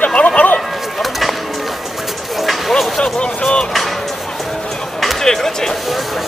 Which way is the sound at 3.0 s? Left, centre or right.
Left.